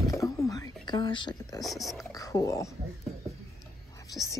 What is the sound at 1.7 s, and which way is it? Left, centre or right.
Speech, centre.